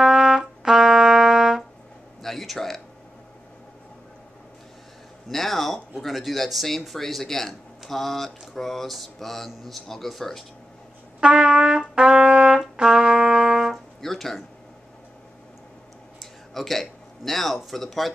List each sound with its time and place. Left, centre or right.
0.0 s trumpet: centre
2.2 s speech: centre
5.3 s speech: centre
11.1 s trumpet: centre
14.0 s a sound: centre
16.2 s a sound: centre
17.7 s speech: centre